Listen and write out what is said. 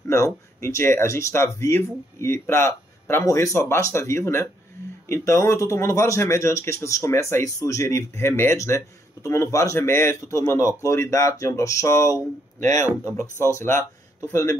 Não, a gente está vivo e pra morrer só basta vivo, né? Então eu tô tomando vários remédios antes que as pessoas comecem a sugerir remédios, né? Tô tomando vários remédios, tô tomando, ó, cloridrato de ambroxol, né? Ambroxol, sei lá. Tô fazendo